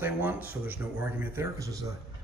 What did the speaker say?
They want, so there's no argument there because there's a